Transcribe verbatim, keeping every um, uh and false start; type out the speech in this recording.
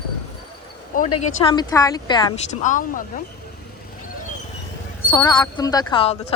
Orada geçen bir terlik beğenmiştim. Almadım. Sonra aklımda kaldı.